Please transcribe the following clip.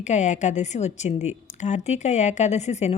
ఏకాదశి వచ్చింది. కార్తీక ఏకాదశి.